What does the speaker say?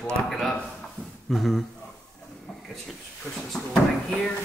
Lock it up. Mm-hmm. I guess you just push this little thing here.